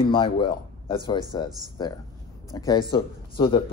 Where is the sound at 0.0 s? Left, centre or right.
Centre.